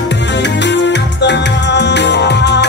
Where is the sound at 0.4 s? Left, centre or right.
Left.